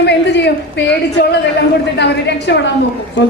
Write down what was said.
എന്ത് ചെയ്യും? പേടിച്ചുള്ളതെല്ലാം കൊടുത്തിട്ട് അവർ രക്ഷപ്പെടാൻ നോക്കും.